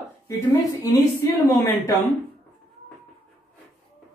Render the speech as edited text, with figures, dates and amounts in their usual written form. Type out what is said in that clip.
It means initial momentum.